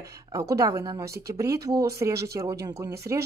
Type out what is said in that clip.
Куда вы наносите бритву, срежете родинку, не срежете.